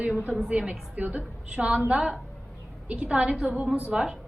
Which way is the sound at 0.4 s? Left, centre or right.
Centre.